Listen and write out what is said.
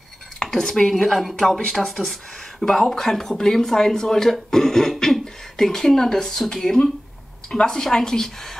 Deswegen glaube ich, dass das überhaupt kein Problem sein sollte, den Kindern das zu geben. Was ich eigentlich